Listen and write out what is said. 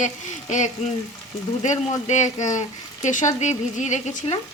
দুধের মধ্যে কেশর দিয়ে ভিজিয়ে রেখেছিলাম।